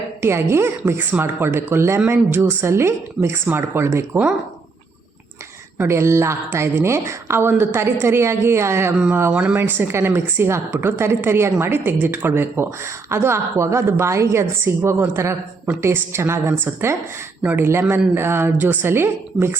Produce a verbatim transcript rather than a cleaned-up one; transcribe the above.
ಗಟ್ಟಿಯಾಗಿ ಮಿಕ್ಸ್ ಮಾಡ್ಕೊಳ್ಬೇಕು. Lemon ಜ್ಯೂಸಲ್ಲಿ mix ಮಾಡ್ಕೊಳ್ಬೇಕು. ನೋಡಿ, ಎಲ್ಲ ಹಾಕ್ತಾಯಿದ್ದೀನಿ. ಆ ಒಂದು ತರಿ ತರಿಯಾಗಿ ಒಣಮೆಣ್ಸಿನ್ಕಾಯಿನ ಮಿಕ್ಸಿಗೆ ಹಾಕ್ಬಿಟ್ಟು ತರಿ ತರಿಯಾಗಿ ಮಾಡಿ ತೆಗೆದಿಟ್ಕೊಳ್ಬೇಕು. ಅದು ಹಾಕುವಾಗ ಅದು ಬಾಯಿಗೆ ಅದು ಸಿಗುವಾಗ ಒಂಥರ ಟೇಸ್ಟ್ ಚೆನ್ನಾಗಿ ಅನಿಸುತ್ತೆ. ನೋಡಿ, ಲೆಮನ್ ಜ್ಯೂಸಲ್ಲಿ ಮಿಕ್ಸ್.